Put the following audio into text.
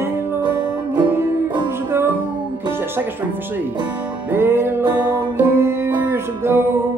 Many long years ago. You can use that second string for C. Many long years ago.